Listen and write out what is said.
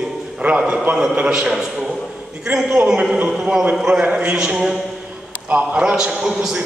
Ради пана Тарашевського. І крім того, ми підготували проект рішення, а радше пропозицію.